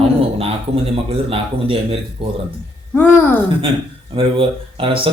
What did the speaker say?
ಅವನು ನಾಲ್ಕು ಮಂದಿ ಮಕ್ಕಳಿದ್ರು, ನಾಲ್ಕು ಮಂದಿ ಅಮೇರಿಕಕ್ಕೆ ಹೋದ್ರಂತೆ. ಅಮೇರಿಕ.